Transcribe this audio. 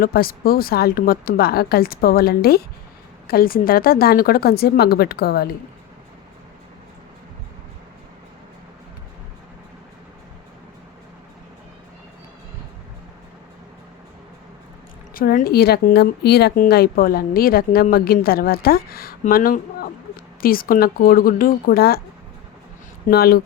పసుపు, సాల్ట్ మొత్తం బాగా కలిసిపోవాలండి. కలిసిన తర్వాత దాన్ని కూడా కొంచెంసేపు మగ్గబెట్టుకోవాలి. చూడండి, ఈ రకంగా అయిపోవాలండి. ఈ రకంగా మగ్గిన తర్వాత మనం తీసుకున్న కోడిగుడ్డు కూడా 4.